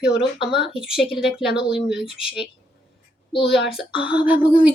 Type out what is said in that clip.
Yapıyorum ama hiçbir şekilde plana uymuyor hiçbir şey. Bu uyarsa, aa ben bugün video